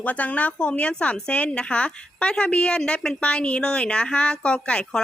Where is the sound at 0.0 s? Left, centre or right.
Left.